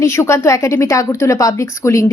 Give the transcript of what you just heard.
Sukanta একাডেমিতে Agartala public school.